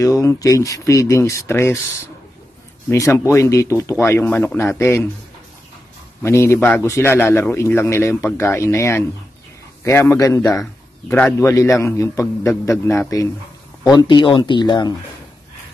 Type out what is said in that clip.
Yung change feeding stress. Minsan po hindi tutuka yung manok natin. Maninibago sila, lalaruin lang nila yung pagkain na yan. Kaya maganda, gradually lang yung pagdagdag natin. Onti-onti lang.